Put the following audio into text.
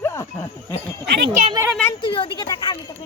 আরে ক্যামেরাম্যান, তুই ওদিকে তাকা, আমি তোকে।